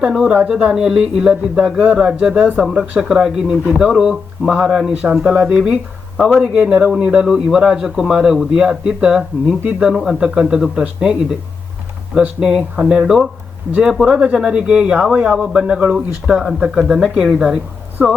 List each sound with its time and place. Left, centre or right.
0.0 s a man's voice: centre
12.4 s a man's voice: centre